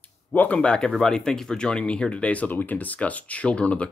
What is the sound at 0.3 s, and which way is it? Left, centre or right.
Speech, left.